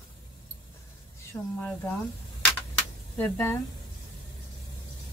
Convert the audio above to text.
Şunlardan. Ve ben